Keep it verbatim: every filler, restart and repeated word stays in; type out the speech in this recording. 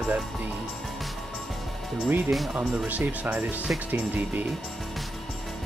That the, the reading on the receive side is sixteen decibels.